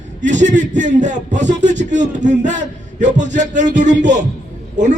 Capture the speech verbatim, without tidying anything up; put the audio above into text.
İşi bittiğinde, pasotu çıkıldığında yapılacakları durum bu. Onun